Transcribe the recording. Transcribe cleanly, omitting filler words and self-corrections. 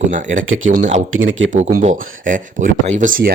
ഇടയ്ക്കൊക്കെ ഒന്ന് ഔട്ടിങ്ങിനൊക്കെ പോകുമ്പോൾ ഒരു പ്രൈവസി.